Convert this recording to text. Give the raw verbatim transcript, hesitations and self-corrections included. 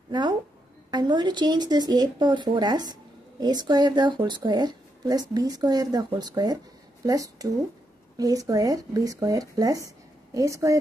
Now I am going to change this a power four as a square the whole square plus b square the whole square plus two a square b square plus a square.